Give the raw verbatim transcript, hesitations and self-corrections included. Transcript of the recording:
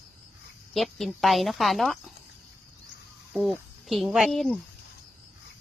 เก็บกินไปเนาะค่ะเนาะ ปลูกทิ้งไว้